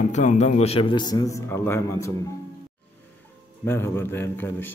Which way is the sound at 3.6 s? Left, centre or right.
Centre.